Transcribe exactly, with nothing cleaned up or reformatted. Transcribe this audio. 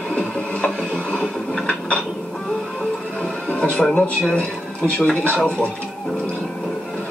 Thanks very much. Uh, make sure you get yourself one.